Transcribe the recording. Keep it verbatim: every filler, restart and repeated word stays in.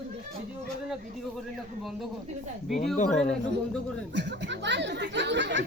Video করেন না, video করেন না, একটু বন্ধ করেন। ভিডিও করেন, একটু বন্ধ করেন।